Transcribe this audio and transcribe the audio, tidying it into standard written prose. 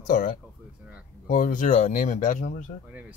It's all right. Hopefully this interaction goes. What was your name and badge number, sir? My name is